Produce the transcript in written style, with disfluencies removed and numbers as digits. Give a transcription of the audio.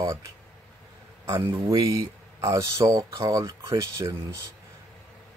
And we, as so-called Christians,